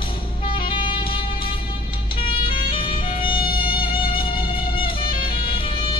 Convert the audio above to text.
(no speech)